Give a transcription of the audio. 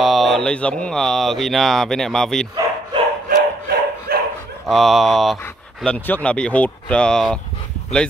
Lấy giống Gina với lại Marvin. Lần trước là bị hụt lấy.